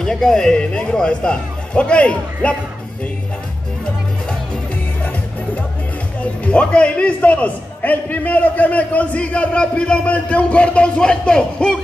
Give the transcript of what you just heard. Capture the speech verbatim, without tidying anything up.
Muñeca de negro, ahí está. Ok, la... Sí. Ok, listos. El primero que me consiga rápidamente un cordón suelto. Un